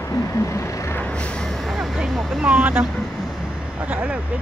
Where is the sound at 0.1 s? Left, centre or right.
Left.